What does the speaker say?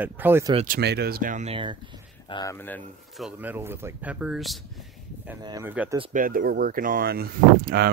Probably throw tomatoes down there, and then fill the middle with like peppers. And then we've got this bed that we're working on.